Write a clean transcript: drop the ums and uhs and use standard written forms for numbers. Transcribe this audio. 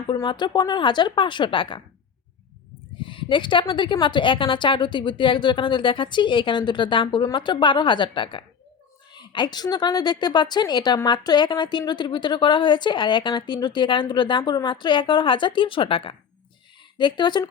মাত্র 15,500 টাকা। নেক্সট আপনাদেরকে মাত্র 1 আনা 4 রতির ভিতরে এক জোড়া কানের দুল দেখাচ্ছি। এই কানের দুলটার দাম পড়বে মাত্র 12,000 টাকা। আরেকটি সুন্দর কানের দেখতে পাচ্ছেন, এটা মাত্র 1 আনা 3 রতির ভিতরে করা হয়েছে। আর 1 আনা 3 রতির কানের দুলের দাম পড়বে মাত্র 11,300 টাকা। দেখতে পাচ্ছেন।